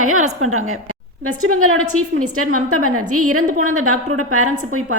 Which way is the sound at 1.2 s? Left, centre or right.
Right.